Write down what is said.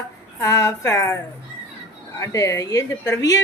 అంటే ఏం చెప్తారు,